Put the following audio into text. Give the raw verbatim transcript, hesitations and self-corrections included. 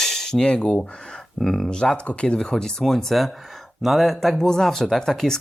Śniegu, rzadko kiedy wychodzi słońce. No ale tak było zawsze, tak? Taki jest.